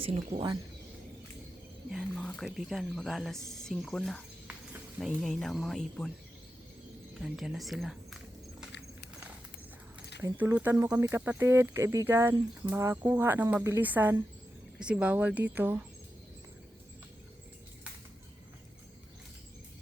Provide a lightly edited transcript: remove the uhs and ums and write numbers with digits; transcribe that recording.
Sinukuan. Yan mga kaibigan, mag alas 5 na. Maingay na ang mga ibon. Nandiyan na sila. Pahintulutan mo kami kapatid, kaibigan, makakuha ng mabilisan. Kasi bawal dito.